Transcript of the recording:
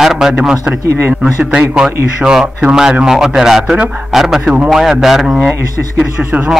Arba demonstratyviai nusitaiko į šio filmavimo operatorių, arba filmuoja dar neišsiskirsčiusius žmones.